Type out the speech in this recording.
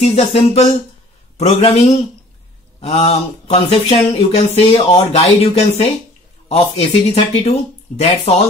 This is the simple programming conception, you can say, or guide you can say, of SCD32. That's all.